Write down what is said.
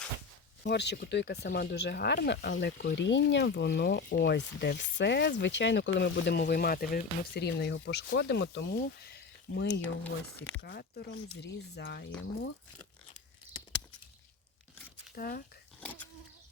Горщику туйка сама дуже гарна, але коріння воно ось де все. Звичайно, коли ми будемо виймати, ми все рівно його пошкодимо, тому ми його сікатором зрізаємо. Так.